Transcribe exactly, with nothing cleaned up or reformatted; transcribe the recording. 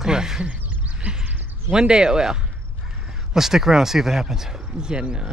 Cliff. One day it will. Let's stick around and see if it happens. Yeah, no.